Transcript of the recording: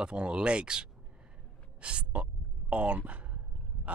On lakes on.